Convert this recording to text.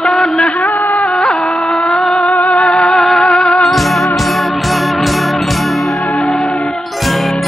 ណ្ហា។